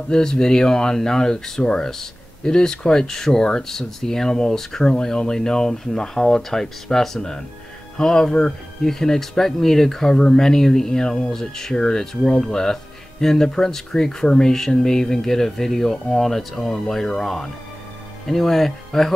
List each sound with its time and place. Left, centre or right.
0.1 s speech: centre